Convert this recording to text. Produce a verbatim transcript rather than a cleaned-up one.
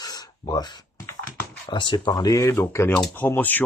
Bref, assez parlé. Donc elle est en promotion.